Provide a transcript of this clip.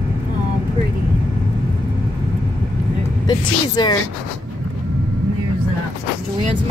Oh, pretty. The teaser. And there's Joanne's.